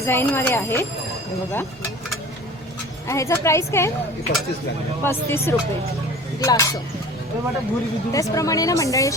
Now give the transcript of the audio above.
डिझाईनमध्ये आहे, हे बघा. ह्याचा प्राइस काय? 35 लागले. 35 रुपये ग्लास. त्याचप्रमाणे ना मंडळी.